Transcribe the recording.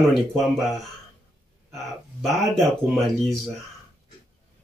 Ni kwamba baada ya kumaliza.